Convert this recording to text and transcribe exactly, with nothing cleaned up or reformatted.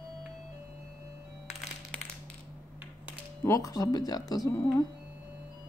Wah, sampai jatuh semua.